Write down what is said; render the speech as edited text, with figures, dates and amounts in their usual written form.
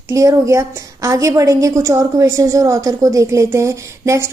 Clear हो गया। आगे बढ़ेंगे, कुछ और क्वेश्चंस और ऑथर को देख लेते हैं। नेक्स्ट।